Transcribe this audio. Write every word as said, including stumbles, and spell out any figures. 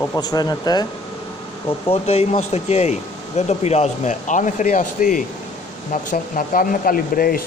Όπως φαίνεται, οπότε είμαστε ok, δεν το πειράζουμε. Αν χρειαστεί να, ξα... να κάνουμε calibration.